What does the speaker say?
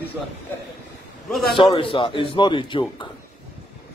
Sorry, sir, it's not a joke.